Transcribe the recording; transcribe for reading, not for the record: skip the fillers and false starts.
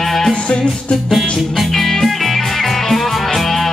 Sister, don't you?